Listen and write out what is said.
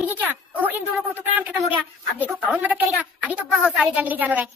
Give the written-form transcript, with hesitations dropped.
ये क्या? ओह, इन दोनों को तो काम खत्म हो गया। अब देखो कौन मदद करेगा। अभी तो बहुत सारे जंगली जानवर हैं।